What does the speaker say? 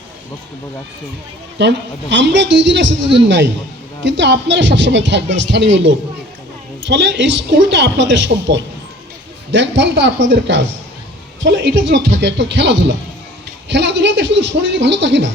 বক্তব্য রাখছেন। কারণ আমরা দুই দিন আছে দুদিন নাই, কিন্তু আপনারা সবসময় থাকবেন, স্থানীয় লোক। ফলে এই স্কুলটা আপনাদের সম্পদ, দেখভালটা আপনাদের কাজ। ফলে এটা যেন থাকে একটা খেলাধুলা। খেলাধুলাতে শুধু শরীর ভালো থাকে না।